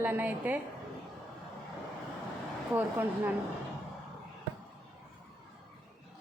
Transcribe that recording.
అయితే కోరుకుంటున్నాను.